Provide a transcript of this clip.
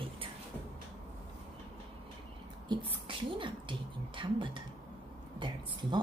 It's clean-up day in Tumberton. There's